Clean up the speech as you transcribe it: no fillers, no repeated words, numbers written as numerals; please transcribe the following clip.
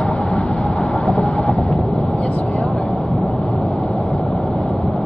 Yes, we are.